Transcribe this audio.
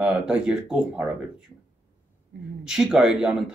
Դա երկկողմ հարաբերություն է։ Չի կարելի անընդհատ։